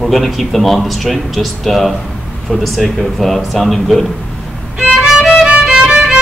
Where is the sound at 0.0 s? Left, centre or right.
Centre.